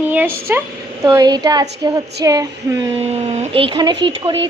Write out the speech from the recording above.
নিয়ে এসছে। তো এইটা আজকে হচ্ছে এইখানে ফিট করিয়ে।